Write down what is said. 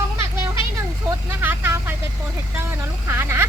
แม็กเวลให้ 1 ชุดนะคะ ตาไฟเป็นโปรเทคเตอร์นะลูกค้านะ